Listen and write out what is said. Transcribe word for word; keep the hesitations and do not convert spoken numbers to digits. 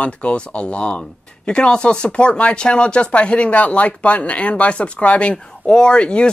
Month goes along. You can also support my channel just by hitting that like button and by subscribing, or using